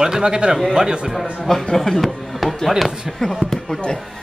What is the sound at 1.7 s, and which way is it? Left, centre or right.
Speech, centre.